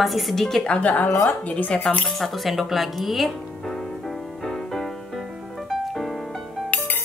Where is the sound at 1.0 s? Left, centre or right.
Left.